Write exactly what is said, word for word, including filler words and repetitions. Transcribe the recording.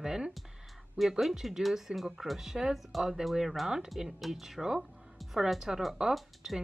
We are going to do single crochets all the way around in each row for a total of twenty.